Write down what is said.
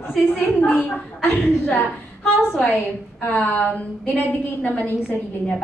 Si Cindy, ano siya, housewife. Dinedicate naman niya yung sarili niya.